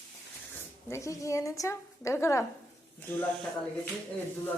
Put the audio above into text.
দেখি কি এনেছো, বের করো। 2 লাখ টাকা লেগেছে, এই 2 লাখ।